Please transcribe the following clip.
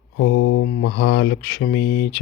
Om Mahalakshmi.